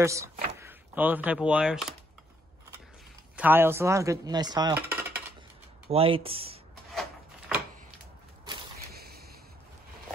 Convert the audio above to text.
All different type of wires. Tiles, a lot of good, nice tile. Lights.